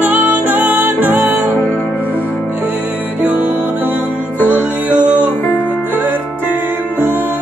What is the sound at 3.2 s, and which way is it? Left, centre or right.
Music, right.